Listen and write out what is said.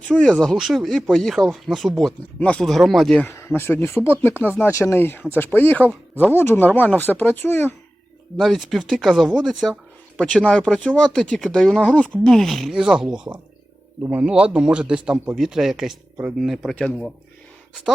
Працює, заглушив і поїхав на суботник. У нас тут в громаді на сьогодні суботник назначений. Оце ж поїхав. Заводжу, нормально все працює. Навіть з півтика заводиться. Починаю працювати, тільки даю нагрузку, бух, і заглохла. Думаю, ну ладно, може, десь там повітря якесь не протягнуло.